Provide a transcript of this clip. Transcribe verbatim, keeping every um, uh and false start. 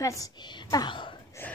Ow.